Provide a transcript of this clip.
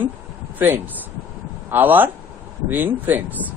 Friends, our green friends.